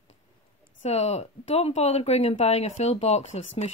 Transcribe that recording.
So don't bother going and buying a full box of Smooshy